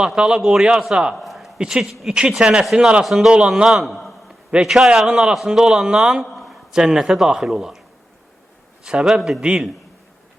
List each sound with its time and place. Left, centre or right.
0.0 s a man's voice: centre
1.1 s a sound: centre
1.5 s a man's voice: centre
3.0 s a man's voice: centre
3.9 s a sound: centre
4.5 s a man's voice: centre
6.3 s a sound: centre
6.7 s a man's voice: centre
8.8 s a man's voice: centre